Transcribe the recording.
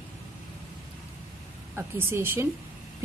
Accusation.